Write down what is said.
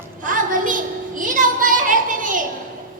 ಹಾ, ಬನ್ನಿ, ಈಗ ಉಪಾಯ ಹೇಳ್ತೀನಿ.